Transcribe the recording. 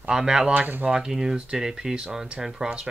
Matt Larkin from Hockey News did a piece on 10 prospects.